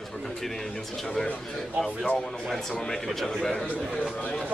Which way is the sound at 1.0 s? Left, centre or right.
Centre.